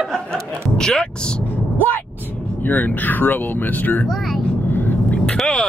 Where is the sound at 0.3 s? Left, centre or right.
Centre.